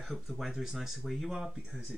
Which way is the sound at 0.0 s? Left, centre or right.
Centre.